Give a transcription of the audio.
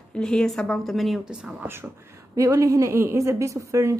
اللي هي 7 و8 و9 و10. بيقول لي هنا إيه؟ is a piece of furniture.